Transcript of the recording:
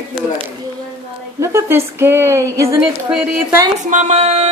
Look at this cake. Isn't it pretty? Thanks, Mama.